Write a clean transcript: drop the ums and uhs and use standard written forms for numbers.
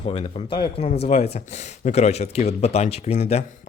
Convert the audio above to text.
Ой, не пам'ятаю, як воно називається. Ну, коротше, такий от батанчик він іде.